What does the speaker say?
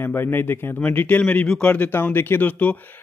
हैं भाई, नहीं देखे हैं तो मैं डिटेल में रिव्यू कर देता हूँ। देखिए दोस्तों,